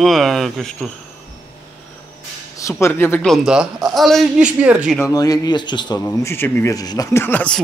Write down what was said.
No, jakoś tu super nie wygląda, ale nie śmierdzi, no jest czysto, no, musicie mi wierzyć na słowo.